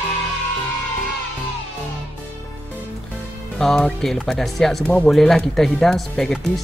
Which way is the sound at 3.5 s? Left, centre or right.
Centre.